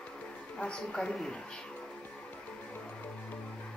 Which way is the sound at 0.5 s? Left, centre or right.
Centre.